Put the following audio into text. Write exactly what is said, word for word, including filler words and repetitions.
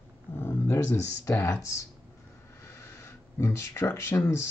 Um, there's his stats. The instructions.